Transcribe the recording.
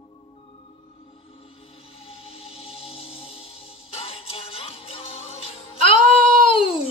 Oh!